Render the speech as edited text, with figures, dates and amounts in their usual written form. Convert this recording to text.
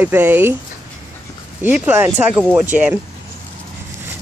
B. You playing tug of war, Jem.